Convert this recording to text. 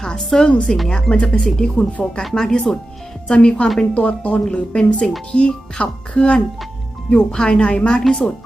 ค่ะซึ่งสิ่งนี้มันจะเป็นสิ่งที่คุณโฟกัสมากที่สุด จะมีความเป็นตัวตนหรือเป็นสิ่งที่ขับเคลื่อน อยู่ภายในมากที่สุด